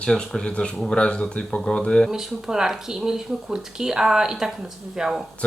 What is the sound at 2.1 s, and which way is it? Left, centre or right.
Speech, centre.